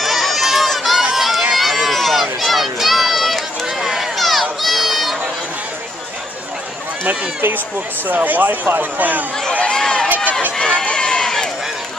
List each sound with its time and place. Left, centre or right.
0.0 s run: centre
8.1 s speech: right
9.5 s a sound: left
9.8 s run: centre